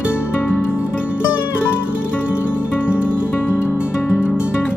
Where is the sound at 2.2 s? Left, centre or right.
Left.